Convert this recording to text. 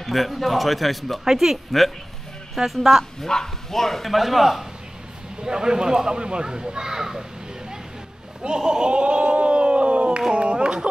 네, 다음 주 화이팅 하겠습니다. 화이팅! 네. 수고하셨습니다. 마지막. W 뭐라, W 뭐라.